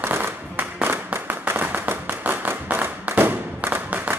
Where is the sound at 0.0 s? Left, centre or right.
Right.